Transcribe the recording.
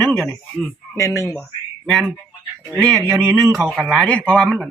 หนึ่งเดี๋ยวนี้ เน้นหนึ่งบ่ แม่น เลขเดี๋ยวนี้หนึ่งเข้ากันหลายเด้ เพราะว่ามัน